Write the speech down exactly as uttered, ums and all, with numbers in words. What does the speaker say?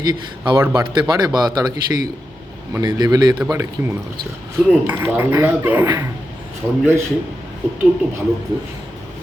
কি আবার বাড়তে পারে বা তারা কি সেই মানে লেভেলে যেতে পারে, কি মনে হচ্ছে? শুনুন, বাংলা দল, সঞ্জয় সিং অত্যন্ত ভালো কোচ।